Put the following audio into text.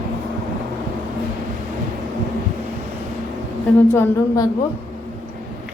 এখন চন্দন বাঁধবো।